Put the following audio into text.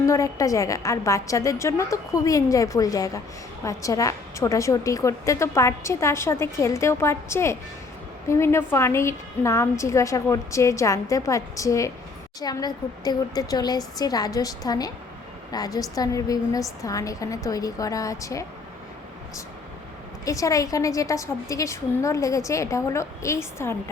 সুন্দর একটা জায়গা, আর বাচ্চাদের জন্য তো খুবই এনজয়ফুল জায়গা। বাচ্চারা ছোটাছুটি করতে তো পারছে, তার সাথে খেলতেও পারছে, বিভিন্ন প্রাণীর নাম জিজ্ঞাসা করছে, জানতে পারছে। আমরা ঘুরতে ঘুরতে চলে এসেছি রাজস্থানে। রাজস্থানের বিভিন্ন স্থান এখানে তৈরি করা আছে। এছাড়া এখানে যেটা সবথেকে সুন্দর লেগেছে এটা হলো এই স্থানটা।